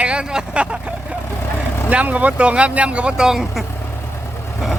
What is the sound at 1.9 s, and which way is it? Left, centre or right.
Speech, right.